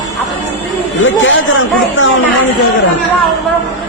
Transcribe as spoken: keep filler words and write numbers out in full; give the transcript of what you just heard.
இல்ல கேக்குறேன், கொடுத்தா ஆகணுமான்னு கேக்குறேன்.